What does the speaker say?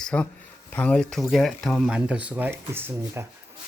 그래서 방을 두 개 더 만들 수가 있습니다.